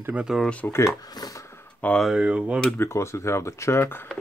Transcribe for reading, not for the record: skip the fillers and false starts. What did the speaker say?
Centimeters. Okay, I love it because it have the check.